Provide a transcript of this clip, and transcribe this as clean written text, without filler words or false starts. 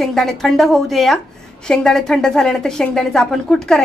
शेंगदाणे थंड होऊ द्या. शेंगदाणे थंड झाल्यानंतर शेंगदाण्याचा आपण कूट करायचा.